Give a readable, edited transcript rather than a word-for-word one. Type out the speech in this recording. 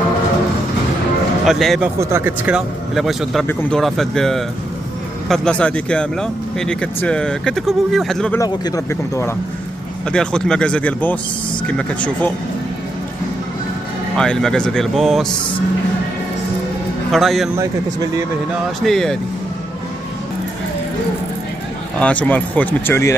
هاد اللعيبة خوت راه كتكرا، الا بغيتو تضرب بكم دوره في هاد البلاصة هادي كاملة، يعني كتركبوا فيه واحد المبلغ وكيضرب بكم دوره. هادي الخوت المكازا ديال بوس كما كتشوفوا، هاي المكازا ديال بوس. راهي النايكه كتبان ليا من هنا، شنو هي هادي؟ ها أنتم الخوت متعوا لي.